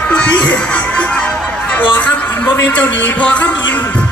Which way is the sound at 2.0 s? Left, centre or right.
Left.